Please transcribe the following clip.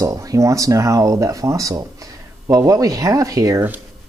He wants to know how old that fossil. Well, what we have here